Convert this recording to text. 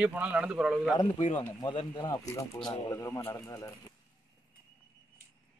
போனாலும் நடந்து போகிற அளவுக்கு நடந்து போயிடுவாங்க. முதல்ல இருந்தெல்லாம் அப்படி தான் போயிடுவாங்க. அவ்வளோ தூரமாக நடந்து எல்லாரும்.